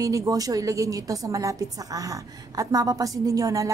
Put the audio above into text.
May negosyo, ilagay nyo ito sa malapit sa kaha. At mapapansin ninyo na